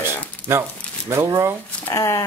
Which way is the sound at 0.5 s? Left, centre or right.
Right.